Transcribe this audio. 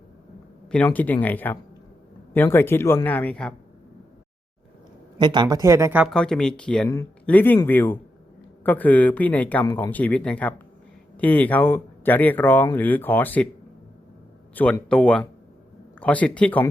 พี่น้องคิดยังไงครับ พี่น้องเคยคิดล่วงหน้าไหมครับ ในต่างประเทศนะครับเขาจะมีเขียน living will ก็คือพินัยกรรมของชีวิตนะครับ ที่เขาจะเรียกร้องหรือขอสิทธิ์ ส่วนตัว ขอสิทธิของ